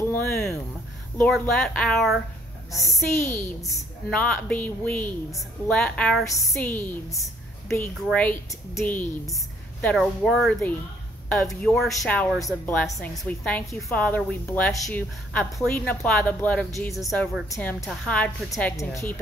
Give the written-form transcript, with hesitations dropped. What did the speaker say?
Bloom. Lord, let our seeds not be weeds. Let our seeds be great deeds that are worthy of your showers of blessings. We thank you, Father. We bless you. I plead and apply the blood of Jesus over Tim to hide, protect, and keep.